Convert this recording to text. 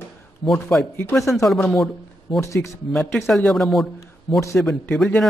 Mode 5 equation solver mode, mode 6 matrix algebra mode, mode 7 table generator.